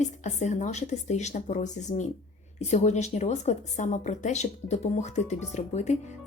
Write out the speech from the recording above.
А сигнал, що ти стоїш на порозі змін. І сьогоднішній розклад саме про те, щоб допомогти тобі зробити.